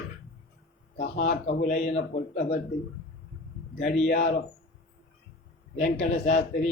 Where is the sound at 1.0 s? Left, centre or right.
Left.